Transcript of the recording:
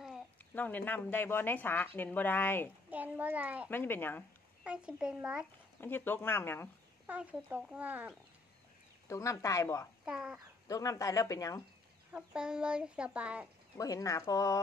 น้องเล่นน้ำได้บ่ในสระ เล่นบ่ได้ เล่นบ่ได้ มันสิเป็นหยัง มันสิเป็นหวัด มันสิตกน้ำหยัง มันสิตกน้ำ ตกน้ำตายบ่ จ้า ตกน้ำตายแล้วเป็นหยัง เขาเป็นบ่สบาย บ่เห็นหน้าพ่อ